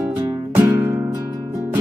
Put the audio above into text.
(no speech)